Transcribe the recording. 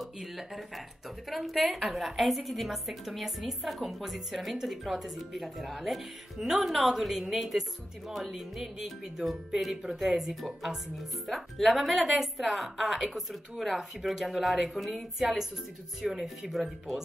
Il referto. Siete pronte? Allora, esiti di mastectomia sinistra con posizionamento di protesi bilaterale, non noduli nei tessuti molli né liquido periprotesico a sinistra. La mammella destra ha ecostruttura fibroghiandolare con iniziale sostituzione fibroadiposa.